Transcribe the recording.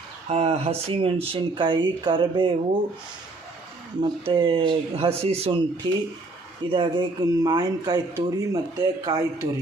ಹಸಿಮೆಣಸಿನ್ಕಾಯಿ, ಕರಿಬೇವು ಮತ್ತು ಹಸಿ ಶುಂಠಿ, ಇದಾಗೆ ಮಾವಿನಕಾಯಿ ತುರಿ ಮತ್ತು ಕಾಯಿ ತುರಿ.